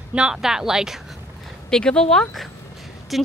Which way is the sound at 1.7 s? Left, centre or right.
Centre.